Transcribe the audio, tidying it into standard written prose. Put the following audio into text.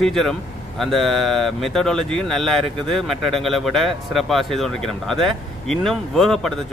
ப்ரொசீஜரும் அந்த மெத்தடாலஜியும் நல்லா இருக்குது, மற்ற இடங்களை விட சிறப்பாக செய்து கொண்டிருக்கிறோம். அதை இன்னும் வேகப்படுத்த.